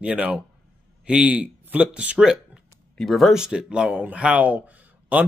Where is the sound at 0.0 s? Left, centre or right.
Right.